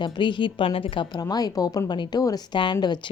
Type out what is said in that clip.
Pre heat பண்ணதுக்கப்புறமா இப்போ open பண்ணிவிட்டு ஒரு ஸ்டாண்டு வச்சு.